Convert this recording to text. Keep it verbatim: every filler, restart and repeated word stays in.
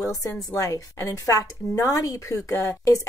Wilson's life. And in fact, Naughty Puka is